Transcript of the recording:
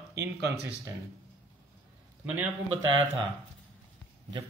Inconsistent. मैंने आपको बताया था जब।